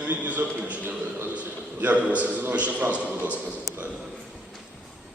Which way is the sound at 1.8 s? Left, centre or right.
Right.